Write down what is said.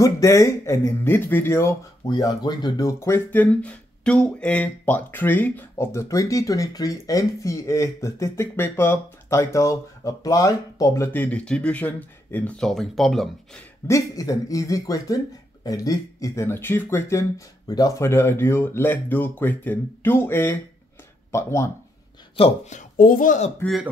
Good day, and in this video we are going to do question 2A part 3 of the 2023 NCEA Statistics paper titled Apply Probability Distribution in Solving Problem. This is an easy question and this is an achieved question. Without further ado, let's do question 2A part 1. So, over a period of